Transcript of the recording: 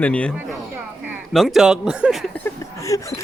นะเนี่ย หนองจอก.